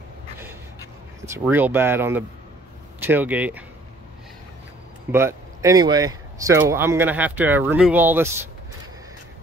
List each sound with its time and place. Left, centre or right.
1.2 s speech: centre
5.1 s speech: centre